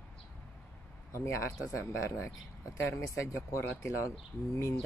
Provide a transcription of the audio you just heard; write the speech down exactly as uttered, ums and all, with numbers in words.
ami árt az embernek. A természet gyakorlatilag minden.